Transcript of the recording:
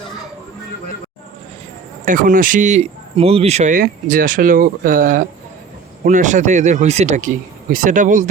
এখন আসি মূল বিষয়ে, যে আসলে ওনার সাথে এদের হয়েছেটা কি। হয়েছেটা বলতে।